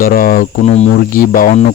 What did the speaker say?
ধরো কোনো মুরগি বা অন্য।